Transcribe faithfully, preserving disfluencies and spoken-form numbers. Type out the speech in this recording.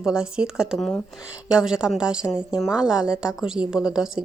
Була сітка, тому я вже там далі не знімала, але також її було досить.